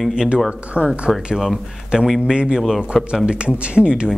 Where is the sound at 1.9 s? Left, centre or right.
Right.